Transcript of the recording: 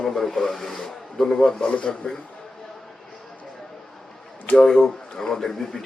সমাধান করার জন্য। ধন্যবাদ, ভালো থাকবেন। জয় হোক আমাদের বিপিটি।